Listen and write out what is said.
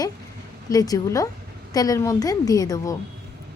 লেচিগুলো তেলের মধ্যে দিয়ে দেবো।